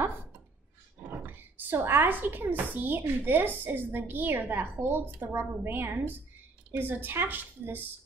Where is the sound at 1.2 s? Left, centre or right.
Right.